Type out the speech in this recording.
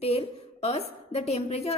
Tell us the temperature.